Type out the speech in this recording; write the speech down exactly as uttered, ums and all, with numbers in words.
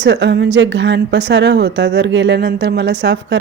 म्हणजे घाण पसारा होता, तर गेल्यानंतर मला साफ करा.